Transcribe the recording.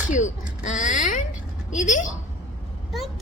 Q. And ఇది?